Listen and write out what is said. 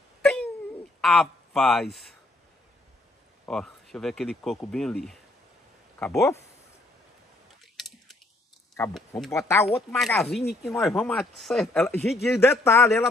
Tim! Rapaz. Ó, deixa eu ver aquele coco bem ali. Acabou? Acabou. Vamos botar outro magazine que nós vamos acertar. Gente, detalhe, ela